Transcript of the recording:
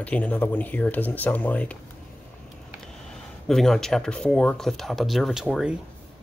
Getting another one here, it doesn't sound like. Moving on to Chapter 4, Clifftop Observatory.